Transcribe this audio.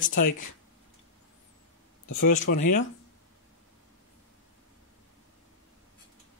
Let's take the first one here.